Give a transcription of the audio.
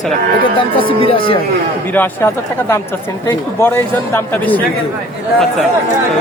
এটার দাম চাচ্ছি 82,000। 82,000 টাকা দাম চাচ্ছেন। এটা একটু বড়, এই জন্য দামটা বেশি। আচ্ছা।